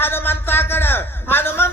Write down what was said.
हनुमंताकडं. Hanumant.